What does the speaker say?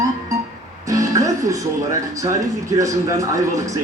Carrefour'su olarak Salihli kirazından Ayvalık.